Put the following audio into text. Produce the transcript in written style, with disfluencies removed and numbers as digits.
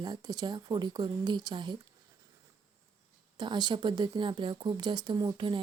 त्याच्या फोडी करून घ्यायच्या आहेत. तर अशा पद्धतीने आपल्याला खूप जास्त मोठं नाही.